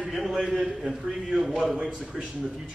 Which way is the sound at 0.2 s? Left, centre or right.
Centre.